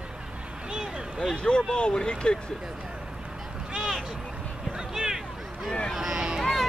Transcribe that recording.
That is your ball when he kicks it. Nice.